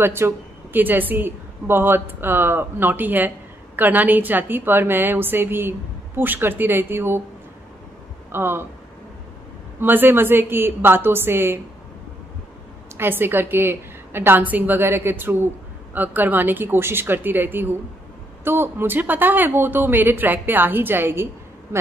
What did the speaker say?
बच्चों के जैसी बहुत नॉटी है, करना नहीं चाहती, पर मैं उसे भी पुश करती रहती हूँ मज़े मज़े की बातों से, ऐसे करके डांसिंग वगैरह के थ्रू करवाने की कोशिश करती रहती हूँ। तो मुझे पता है वो तो मेरे ट्रैक पे आ ही जाएगी।